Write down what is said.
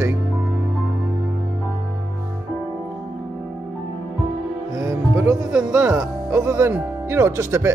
But other than that, other than, you know, just a bit